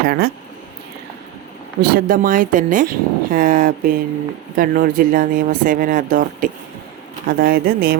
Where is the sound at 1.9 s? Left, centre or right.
Right.